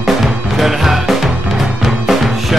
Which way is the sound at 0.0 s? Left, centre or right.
Centre.